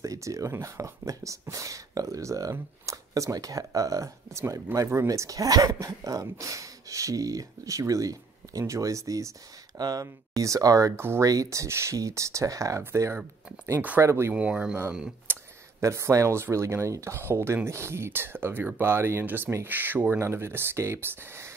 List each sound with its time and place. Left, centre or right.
0.0 s speech: right
11.0 s speech: right
11.2 s speech: right
14.3 s speech: centre
15.3 s tick: right
15.8 s speech: right